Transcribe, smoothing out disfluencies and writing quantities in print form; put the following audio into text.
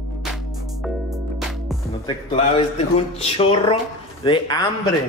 No te claves, tengo un chorro de hambre.